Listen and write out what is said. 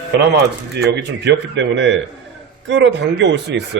그나마 이제 여기 좀 비었기 때문에 끌어당겨 올 수는 있어요.